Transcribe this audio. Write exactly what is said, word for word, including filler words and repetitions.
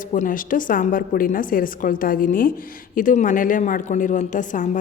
ಸ್ಪೂನಷ್ಟು ಸಾಂಬಾರು ಪುಡಿನ ಸೇರಿಸ್ಕೊಳ್ತಾ ಇದ್ದೀನಿ. ಇದು ಮನೆಯಲ್ಲೇ ಮಾಡ್ಕೊಂಡಿರುವಂಥ ಸಾಂಬಾರು.